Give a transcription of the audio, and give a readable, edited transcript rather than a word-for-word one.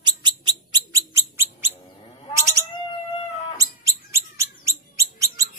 (no speech)